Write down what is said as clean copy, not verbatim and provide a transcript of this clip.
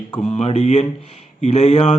அடியேன் இளையான்.